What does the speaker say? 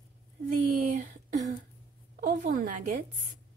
The oval nuggets.